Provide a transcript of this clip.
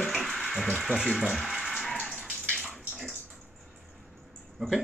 I can crush it down. Okay.